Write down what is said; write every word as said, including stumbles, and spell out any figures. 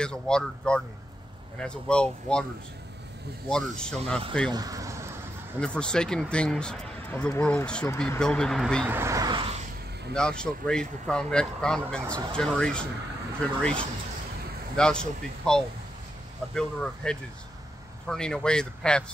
As a watered garden, and as a well of waters, whose waters shall not fail. And the forsaken things of the world shall be builded in thee, and thou shalt raise the fundaments of generation and generation, and thou shalt be called a builder of hedges, turning away the paths.